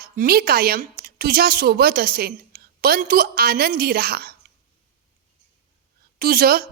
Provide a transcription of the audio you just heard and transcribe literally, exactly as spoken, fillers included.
मी कायम तुझ्यासोबत असेन, पण तू आनंदी राहा. तुझं.